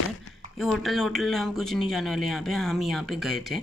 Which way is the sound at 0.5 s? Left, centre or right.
Centre.